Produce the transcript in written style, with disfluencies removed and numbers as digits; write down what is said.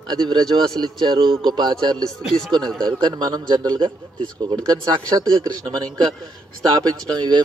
అది వ్రజవాసులు ఇచ్చారు, గొప్ప ఆచార్యులు ఇస్తే తీసుకొని వెళ్తారు. కానీ మనం జనరల్గా తీసుకోకూడదు. కానీ సాక్షాత్తుగా కృష్ణ మనం ఇంకా స్థాపించడం ఇవే.